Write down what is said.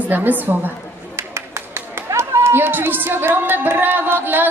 Znamy słowa. I oczywiście ogromne brawo dla